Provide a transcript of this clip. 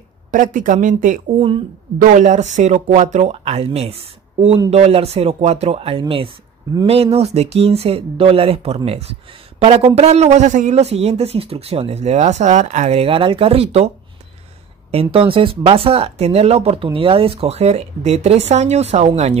Prácticamente $1.04 al mes. $1.04 al mes. Menos de 15 dólares por mes. Para comprarlo vas a seguir las siguientes instrucciones. Le vas a dar a agregar al carrito. Entonces vas a tener la oportunidad de escoger de 3 años a un año.